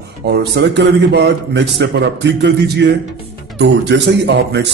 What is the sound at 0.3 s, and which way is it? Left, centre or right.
A man's voice, right.